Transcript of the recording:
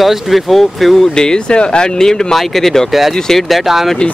Searched before few days and named My Career Doctor. As you said that I am a teacher.